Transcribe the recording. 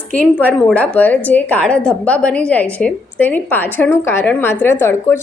Skin પર, મોઢા પર જે કાળા ધબ્બા બની જાય છે તેની પાછળનું કારણ માત્ર તડકો જ.